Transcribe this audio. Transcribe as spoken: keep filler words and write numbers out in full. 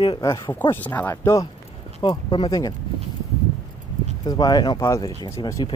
Uh, of course it's not live. Duh. Oh, what am I thinking? This is why I don't pause videos. You can see my stupid.